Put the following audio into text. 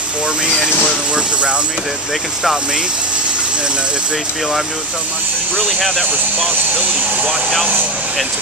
For me, anyone that works around me, that they can stop me, and if they feel I'm doing something unsafe. You really have that responsibility to watch out for them and to